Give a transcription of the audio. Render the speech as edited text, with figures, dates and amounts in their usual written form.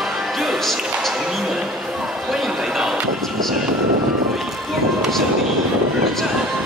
热血球迷们，欢迎来到紫禁城，为光荣胜利而战。